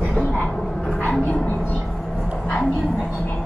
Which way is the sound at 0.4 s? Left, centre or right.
Left.